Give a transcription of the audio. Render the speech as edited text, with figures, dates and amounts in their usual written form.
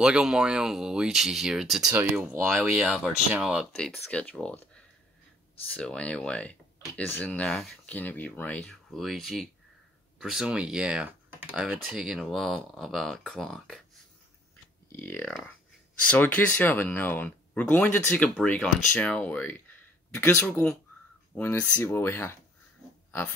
Lego Mario and Luigi here to tell you why we have our channel update scheduled. So anyway, isn't that gonna be right, Luigi? Personally, yeah. I've been taking a while about clock. Yeah. So in case you haven't known, we're going to take a break on January because we're going to see what we have.